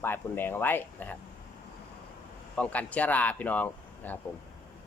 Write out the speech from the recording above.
ป้ายปูนแดงเอาไว้นะครับ ป้องกันเชื้อราพี่น้องนะครับผม